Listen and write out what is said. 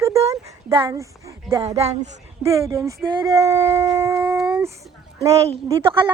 Ko doon. Dance, da dance, da dance, da dance. Nay, dito ka lang.